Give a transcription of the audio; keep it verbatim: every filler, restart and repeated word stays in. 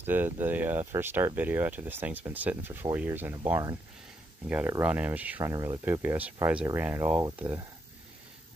The, the uh, first start video after this thing's been sitting for four years in a barn and got it running. It was just running really poopy. I was surprised it ran at all with the